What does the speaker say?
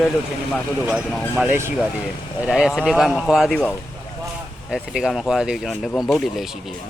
လို့ထင်နေမှာဆိုလို့ပါ။ကျွန်တော်ဟိုမှာလည်းရှိပါသေးတယ်။အဲဒါရဲ့စတစ်ကာမခွာသေးပါဘူး။အဲစတစ်ကာမခွာသေးဘူး။ကျွန်တော်နေပုံဘုတ်တွေလည်းရှိသေးတယ်။